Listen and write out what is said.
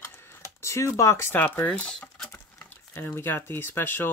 Two box toppers. And we got the special